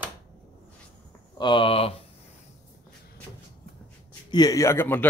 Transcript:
Yeah, I got my